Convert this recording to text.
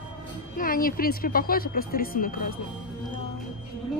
Ну, они, в принципе, похожи, просто рисунок разный. Да.